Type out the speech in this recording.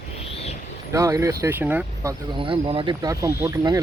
இதான் railway station, பார்த்துக்கோங்க. போனாட்டி platform போட்டிருந்தாங்க.